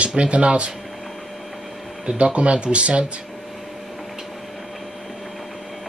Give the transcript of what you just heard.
Printing out the document we sent.